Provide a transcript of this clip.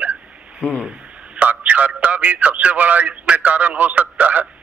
साक्षरता भी सबसे बड़ा इसमें कारण हो सकता है।